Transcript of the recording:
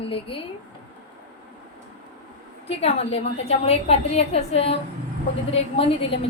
म्हणले की ठीक आहे म्हणले. मग त्याच्यामुळे एक काहीतरी एक असं कोणतीतरी एक मनी दिले म्हणजे.